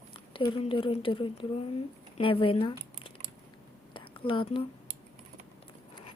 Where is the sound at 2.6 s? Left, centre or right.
Centre.